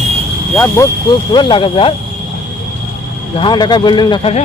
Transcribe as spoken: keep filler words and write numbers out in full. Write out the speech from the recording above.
यार बहुत खूबसूरत लागत यार, जहाँ लगा बिल्डिंग रखा है।